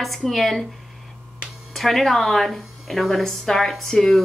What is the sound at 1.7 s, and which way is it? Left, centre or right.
Speech, centre.